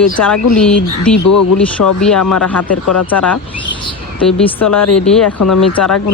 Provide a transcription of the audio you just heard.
চারাগুলি দিব ওগুলি সবই আমার হাতের করা চারা। তো এই বীজতলা রেডি, এখন আমি চারাগুলি।